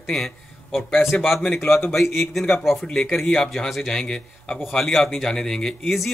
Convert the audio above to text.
हैं और पैसे बाद में निकलवा तो भाई एक दिन का प्रॉफिट लेकर ही आप जहां से जाएंगे, आपको खाली हाथ नहीं जाने देंगे। इजी।